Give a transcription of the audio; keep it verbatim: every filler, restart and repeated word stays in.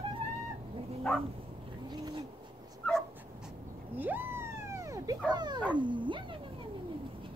Ready? Ready? Yeah! Big one! Yum, yum, yum, yum, yum.